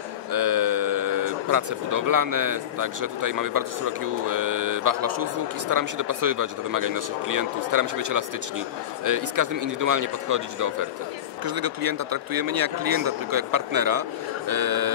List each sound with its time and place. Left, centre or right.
0.3 s speech: right